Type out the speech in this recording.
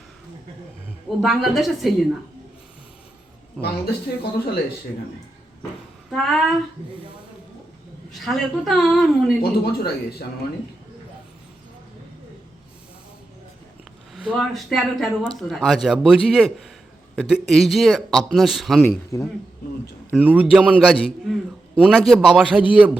ও বাংলাদেশের ছেলে না। বাংলাদেশ থেকে কত সালে এসছে এখানে? তা সালের কথা আমার মনে নেই। কত বছর আগে এসছে আনুমানিক? 10, 13 বছর আগে। আচ্ছা, বলছি যে তো এই যে আপনার স্বামী কি না নুরুজ্জামান। নুরুজ্জামান গাজী, ওনাকে বাবা সাজিয়ে।